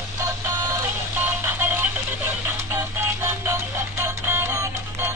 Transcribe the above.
(no speech)